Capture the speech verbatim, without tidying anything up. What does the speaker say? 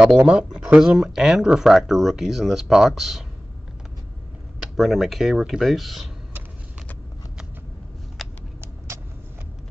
Double them up. Prism and Refractor rookies in this box. Brendan McKay rookie base.